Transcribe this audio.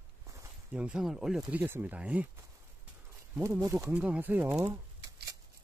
영상을 올려드리겠습니다. 모두 모두 건강하세요.